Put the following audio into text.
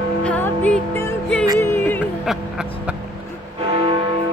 Happy New Year!